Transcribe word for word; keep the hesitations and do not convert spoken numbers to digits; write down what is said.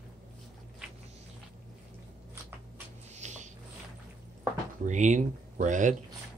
Green, red.